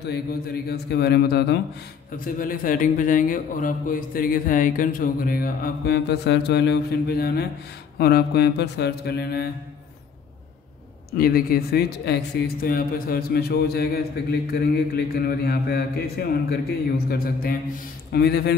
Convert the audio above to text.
तो एक और तरीका उसके बारे में बताता हूँ। सबसे पहले सेटिंग पे जाएंगे और आपको इस तरीके से आइकन शो करेगा। आपको यहाँ पर सर्च वाले ऑप्शन पे जाना है और आपको यहाँ पर सर्च कर लेना है। ये देखिए स्विच एक्सिस, तो यहाँ पर सर्च में शो हो जाएगा। इस पर क्लिक करेंगे, क्लिक करने के बाद यहाँ पे आके इसे ऑन करके यूज़ कर सकते हैं। उम्मीद है।